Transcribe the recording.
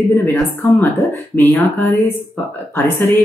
තිබෙන වෙනස්කම් මත මේ ආකාරයේ පරිසරයේ.